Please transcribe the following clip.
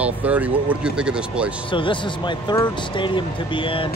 L30. What did you think of this place? So this is my third stadium to be in.